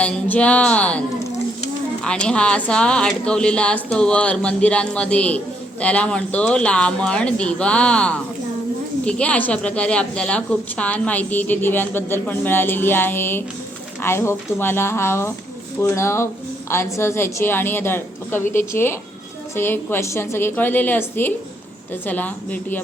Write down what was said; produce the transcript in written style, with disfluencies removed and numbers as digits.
रंजन. आणि हा असा अडकवलेला असतो वर मंदिरांमध्ये, त्याला म्हणतो लामण दिवा. ठीक आहे. अशा प्रकारे आपल्याला खूप छान माहिती इथे दिव्यांबद्दल पण मिळालेली आहे. I hope तुम्हाला हा पूर्ण आन्सर्स ह्याचे आणि या कवितेचे सगळे क्वेश्चन सगळे कळलेले असतील. तर चला, भेटूया.